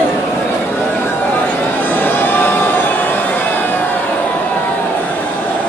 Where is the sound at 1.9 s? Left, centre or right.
Left.